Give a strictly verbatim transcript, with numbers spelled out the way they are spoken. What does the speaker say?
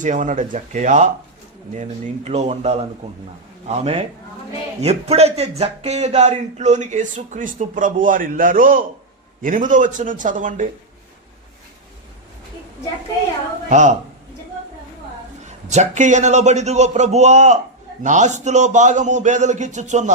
ఏమన్నాడు? జక్కయ్య, నేను నీ ఇంట్లో ఉండాలనుకుంటున్నాను. ఆమె ఎప్పుడైతే జక్కయ్య గారి ఇంట్లోనికి యేసుక్రీస్తు ప్రభు వారు వెళ్ళారో, ఎనిమిదో వచనం చదవండి. జక్కయ్య ఆ. జక్కయ్య నిలబడిదిగో ప్రభువా, నా ఆస్తిలో భాగము బీదలకిచ్చుచున్నా.